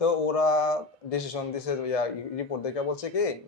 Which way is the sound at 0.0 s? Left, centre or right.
Left.